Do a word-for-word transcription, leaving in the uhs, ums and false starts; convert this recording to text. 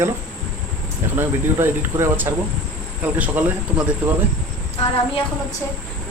গেল। এখন আমি ভিডিওটা এডিট করে আবার ছাড়বো, কালকে সকালে তোমরা দেখতে পাবে। আর আমি এখন হচ্ছে।